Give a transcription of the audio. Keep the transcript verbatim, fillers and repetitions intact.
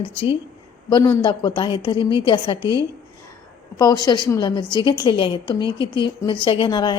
मिरची बनवून दाखवत आहे. तरी मी त्यासाठी पावशेर शिमला मिरची घेतलेली आहे. तुम्ही किती मिरच्या घेणार आहे?